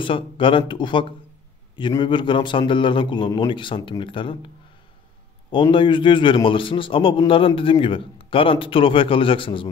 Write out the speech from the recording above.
Garanti ufak 21 gram sandalyelerden kullanın, 12 santimliklerden. Ondan %100 verim alırsınız. Ama bunlardan dediğim gibi garanti trofe yakalayacaksınız.